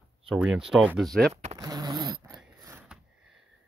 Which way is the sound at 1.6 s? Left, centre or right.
Centre.